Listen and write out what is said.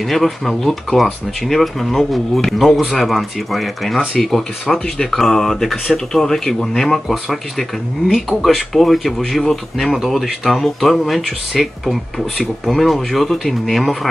Ние бевме луд клас, значи ние бевме многу луди, многу заебанци паѓа кај нас и кога ќе сватиш дека сето тоа веќе го нема, кога сватиш дека никогаш повеќе во животот нема да одиш таму, тој момент што си го поминал во животот и нема.